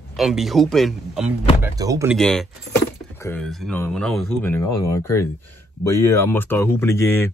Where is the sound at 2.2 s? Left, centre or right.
Centre.